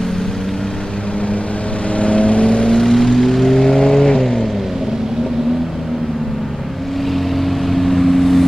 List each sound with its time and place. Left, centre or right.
2.0 s vehicle: left
2.7 s vehicle: centre
7.7 s vehicle: centre